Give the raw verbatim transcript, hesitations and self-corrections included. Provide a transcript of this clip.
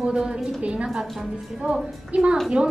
報道できていなかったんですけど、今いろん